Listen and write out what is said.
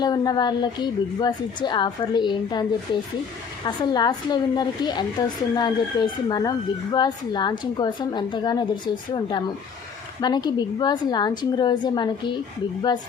ఉన్న వాళ్ళకి big boss ఇచ్చే ఆఫర్లు ఏంటని చెప్పేసి, అసలు లాస్ట్లో విన్నర్కి ఎంత వస్తుందా అని చెప్పేసి మనం big boss launching కోసం ఎంతగానో ఎదురు చూస్తూ ఉంటాము. మనకి big boss launching రోజే మనకి బిగ్ బాస్.